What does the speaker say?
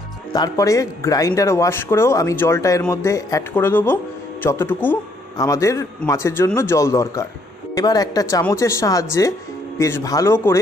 তারপরে grinder wash করেও আমি জলটা এর মধ্যে অ্যাড করে দেবো, যতটুকু আমাদের মাছের জন্য জল দরকার। এবার একটা চামচের সাহায্যে বেশ ভালো করে।